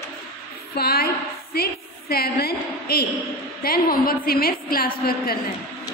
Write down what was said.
5, 6, 7, 8. Then homework same as class work करना है।